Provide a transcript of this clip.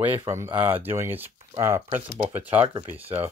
Away from doing its principal photography. So.